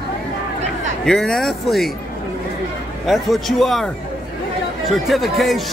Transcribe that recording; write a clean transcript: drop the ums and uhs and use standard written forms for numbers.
You're an athlete. That's what you are. Certification.